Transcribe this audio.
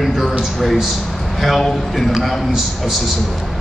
Endurance race held in the mountains of Sicily.